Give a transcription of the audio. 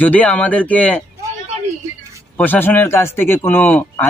যদি আমাদেরকে প্রশাসনের কাছ থেকে কোনো